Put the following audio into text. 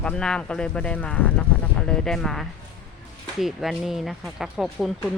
กับน้ำก็เลยบ่ได้มาเนาะค่ะแล้วก็เลยได้มา ฉีดวันนี้นะคะ ก็ขอบคุณคุณ